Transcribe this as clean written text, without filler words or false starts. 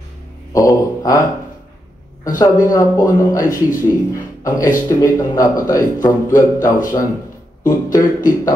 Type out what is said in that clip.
Oo, ha? Ang sabi nga po ng ICC, ang estimate ng napatay from 12,000 to 30,000.